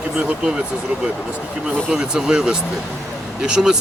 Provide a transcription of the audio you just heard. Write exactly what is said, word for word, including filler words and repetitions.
Ми готові це зробити, наскільки ми готові це вивести. Якщо ми це